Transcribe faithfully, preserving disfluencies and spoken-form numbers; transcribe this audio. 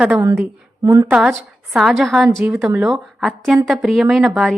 కథ ఉంది. ముంతాజ్ షాజహాన్ జీవితంలో అత్యంత ప్రియమైన భార్య.